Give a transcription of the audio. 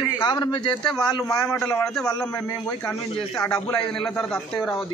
Compromise చేస్తే వాళ్ళు మాయమాటలు పడితే వాళ్ళ మేము పోయి కన్విన్స్ చేస్తే ఆ డబ్బులు 5 నెలల తర్వాత వస్తాయో రావద్దు.